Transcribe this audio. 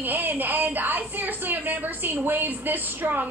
In, and I seriously have never seen waves this strong.